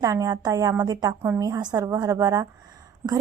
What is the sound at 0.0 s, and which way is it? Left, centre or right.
A woman's voice, centre.